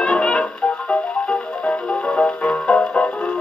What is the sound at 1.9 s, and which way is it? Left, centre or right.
Music, left.